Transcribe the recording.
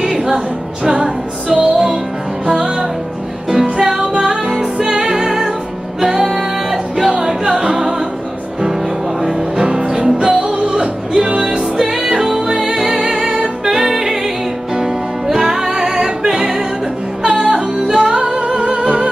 I try so hard to tell myself that you're gone, and though you're still with me, I've been alone.